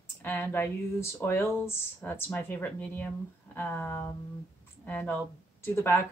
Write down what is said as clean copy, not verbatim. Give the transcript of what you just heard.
And I use oils. That's my favorite medium. And I'll do the back.